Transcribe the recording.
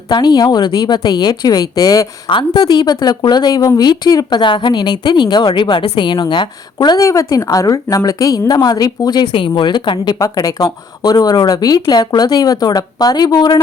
தனியாக ஒரு தீபத்தை ஏற்றி வைத்து அந்த தீபத்தில் குலதெய்வம் வீற்றிருப்பதாக நினைத்து நீங்கள் வழிபாடு செய்யணுங்க. குலதெய்வத்தின் அருள் நம்மளுக்கு இந்த மாதிரி பூஜை செய்யும் பொழுது கண்டிப்பாக கிடைக்கும். ஒருவரோட வீட்டில் குலதெய்வத்தோட பரிபூரண